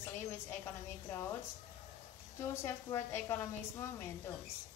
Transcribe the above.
With economic growth to safeguard economic momentums.